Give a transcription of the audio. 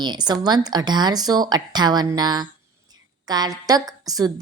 સંવંત 1858ના કારતક સુદ.